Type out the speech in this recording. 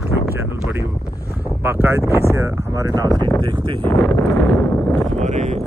Channel बड़ी बाकायदगी से हमारे नाज़रीन देखते हैं। हमारे।